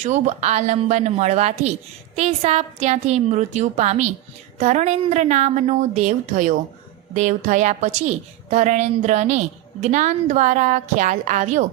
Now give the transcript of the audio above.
શુભ આલંબન મળવાથી તે સાપ ત્યાંથી મૃત્યુ પામી ધરણેન્દ્ર નામનો દેવ થયો. દેવ થયા પછી ધરણેન્દ્રને જ્ઞાન દ્વારા ખ્યાલ આવ્યો.